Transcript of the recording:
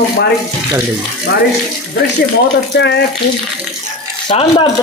बारिश चल रही है। बारिश दृश्य बहुत अच्छा है, खूब शानदार।